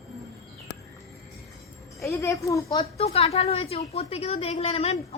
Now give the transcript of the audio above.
এই যে দেখুন কত কাঁঠাল হয়েছে, উপর থেকে তো দেখলেন, মানে।